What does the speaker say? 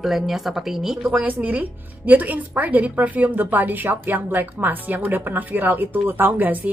Blendnya seperti ini. Untuk wanginya sendiri, dia tuh inspired dari perfume The Body Shop yang Black Musk yang udah pernah viral itu, tahu nggak sih?